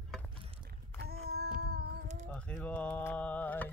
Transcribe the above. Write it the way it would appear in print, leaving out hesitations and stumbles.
آخی وای.